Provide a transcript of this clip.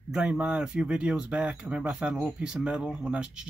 Drained mine a few videos back. I remember I found a little piece of metal when I was